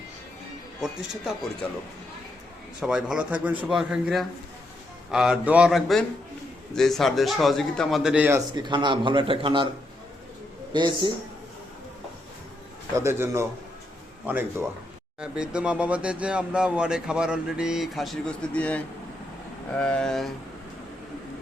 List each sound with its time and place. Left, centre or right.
0.8 s speech: centre
2.8 s speech: centre; by 9.6 s right
10.7 s speech: centre
13.0 s speech: centre